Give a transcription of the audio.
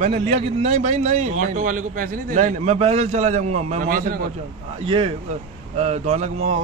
मैंने लिया कि नहीं भाई, नहीं। तो ऑटो वाले को पैसे नहीं देने? नहीं, मैं पैदल चला जाऊंगा, मैं वहाँ तक पहुँचा। ये धौला कुआं।